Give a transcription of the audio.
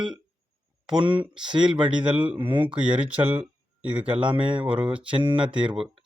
புண், சீல் வடிதல், மூக்கு எரிச்சல் இதுக்கெல்லாமே ஒரு சின்ன தீர்வு.